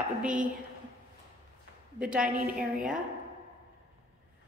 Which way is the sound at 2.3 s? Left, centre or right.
Right.